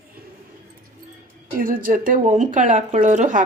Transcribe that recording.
ಇದ್ರ ಜೊತೆ ಓಂಕಾಳು ಹಾಕೊಳ್ಳೋರು.